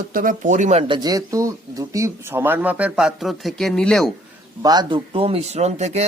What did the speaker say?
করতে হবে পরিমাণটা, যেহেতু দুটি সমান মাপের পাত্র থেকে নিলেও বা দুটো মিশ্রণ থেকে।